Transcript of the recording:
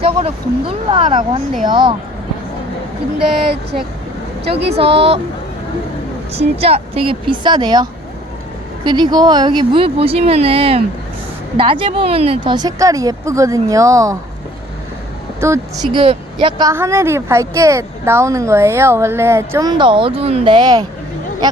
저거를 곤돌라라고 한대요. 근데 저기서 진짜 되게 비싸대요. 그리고 여기 물 보시면은 낮에 보면은 더 색깔이 예쁘거든요. 또 지금 약간 하늘이 밝게 나오는 거예요. 원래 좀 더 어두운데.